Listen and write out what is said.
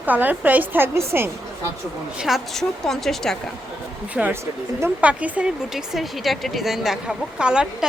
Colour price থাকবে same 750 টাকা। একদম পাকিস্তানি বুটিক্সের হিট একটা ডিজাইন দেখাবো। কালারটা।